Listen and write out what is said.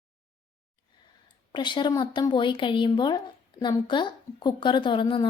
Pressure മൊത്തം പോയി കഴിയുമ്പോൾ നമുക്ക് കുക്കർ തുറന്ന്.